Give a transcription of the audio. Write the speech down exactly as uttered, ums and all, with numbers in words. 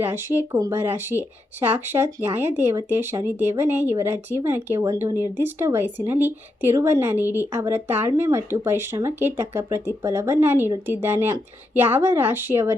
ರಾಶಿಯೇ ಕುಂಭರಾಶಿ. ಸಾಕ್ಷಾತ್ ನ್ಯಾಯದೇವತೆ ಶನಿದೇವನೇ ಇವರ ಜೀವನಕ್ಕೆ ಒಂದು ನಿರ್ದಿಷ್ಟ ವಯಸ್ಸಿನಲ್ಲಿ ತಿರುವನ್ನು ನೀಡಿ ಅವರ ತಾಳ್ಮೆ ಮತ್ತು ಪರಿಶ್ರಮಕ್ಕೆ ತಕ್ಕ ಪ್ರತಿಫಲವನ್ನು ನೀಡುತ್ತಿದ್ದಾನೆ. ಯಾವ ರಾಶಿಯವರ.